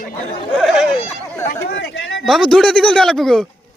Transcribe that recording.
বাবু দুটো দিগল দেওয়া লাগবে গো।